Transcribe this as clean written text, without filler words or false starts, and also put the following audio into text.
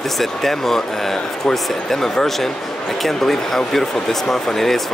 This is a demo, of course, a demo version. I can't believe how beautiful this smartphone it is.